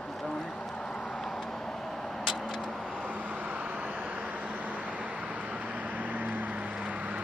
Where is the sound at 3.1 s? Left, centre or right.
Right.